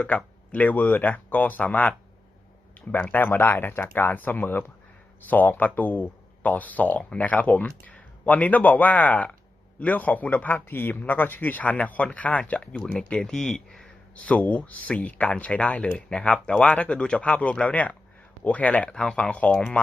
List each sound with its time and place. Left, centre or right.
0.5 s speech: left
2.9 s speech: left
13.0 s speech: centre
14.2 s speech: left